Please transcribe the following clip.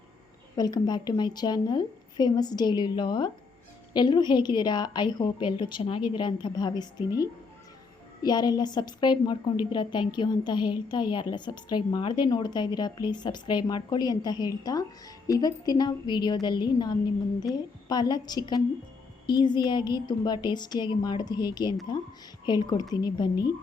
Welcome back to my channel, Famous Daily Vlog. ಎಲ್ಲರೂ ಹೇಗಿದ್ದೀರಾ? I hope ಎಲ್ಲರೂ ಚೆನ್ನಾಗಿದ್ದೀರಾ ಅಂತ ಭಾವಿಸ್ತೀನಿ. ಯಾರೆಲ್ಲ ಸಬ್ಸ್ಕ್ರೈಬ್ ಮಾಡ್ಕೊಂಡಿದ್ದೀರಾ, thank you ಅಂತ ಹೇಳ್ತಾ, ಯಾರೆಲ್ಲ ಸಬ್ಸ್ಕ್ರೈಬ್ ಮಾಡದೆ ನೋಡ್ತಾ ಇದ್ದೀರಾ, ಪ್ಲೀಸ್ ಸಬ್ಸ್ಕ್ರೈಬ್ ಮಾಡ್ಕೊಳ್ಳಿ ಅಂತ ಹೇಳ್ತಾ, ಇವತ್ತಿನ ವಿಡಿಯೋದಲ್ಲಿ ನಾನು ನಿಮ್ಮ ಮುಂದೆ ಪಾಲಕ್ ಚಿಕನ್ ಈಸಿಯಾಗಿ ತುಂಬ ಟೇಸ್ಟಿಯಾಗಿ ಮಾಡೋದು ಹೇಗೆ ಅಂತ ಹೇಳ್ಕೊಡ್ತೀನಿ, ಬನ್ನಿ.